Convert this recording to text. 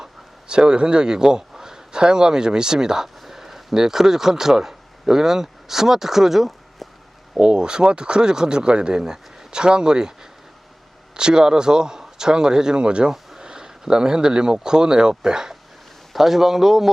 세월의 흔적이고 사용감이 좀 있습니다. 네, cruise control. 여기는 smart cruise? 오, smart cruise control까지 되어 있네. 차간거리. 지가 알아서 차간거리 해주는 거죠. 그 다음에 핸들 리모컨, 에어백. 다시방도 뭐.